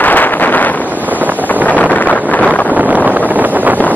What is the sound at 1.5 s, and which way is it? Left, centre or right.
Wind noise, left.